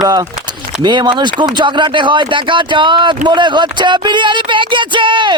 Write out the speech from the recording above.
মেয়ে মানুষ খুব ঝগড়াটে হয়, দেখা যাক, মনে হচ্ছে বিরিয়ানি পেয়ে গেছে।